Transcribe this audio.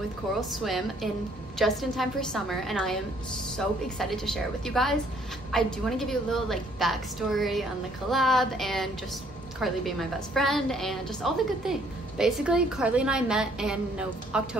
With Coral Swim in just in time for summer, and I am so excited to share it with you guys. I do want to give you a little like backstory on the collab and just Carly being my best friend and just all the good things. Basically, Carly and I met in October.